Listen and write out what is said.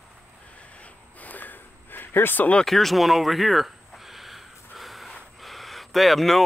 Here's some, look, here's one over here. They have no